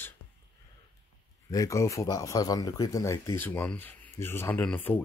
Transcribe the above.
They go for about 500 quid, don't they? Decent ones. This was 140.